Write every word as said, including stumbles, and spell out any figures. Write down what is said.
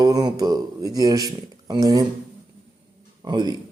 മുപ്പത് വിജയദശമി. അങ്ങനെ അവധി.